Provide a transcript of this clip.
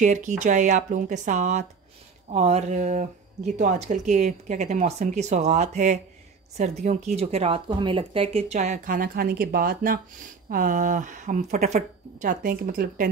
Share की जाए आप लोगों के साथ। और ये तो आजकल के क्या कहते हैं मौसम की सौगात है सर्दियों की, जो कि रात को हमें लगता है कि चाय खाना खाने के बाद ना हम फटाफट चाहते हैं कि मतलब 10।